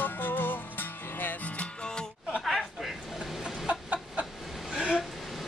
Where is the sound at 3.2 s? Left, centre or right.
Centre.